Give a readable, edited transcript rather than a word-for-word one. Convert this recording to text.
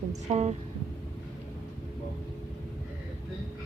Xa.